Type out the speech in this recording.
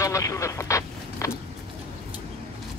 Anlaşıldı.